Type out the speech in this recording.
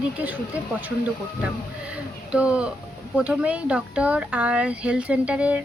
দিকে শুতে পছন্দ করতাম। তো প্রথমেই ডক্টর আর হেলথ সেন্টারের।